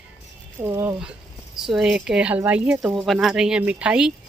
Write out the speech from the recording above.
तो एक हलवाई है तो वो बना रही हैं मिठाई।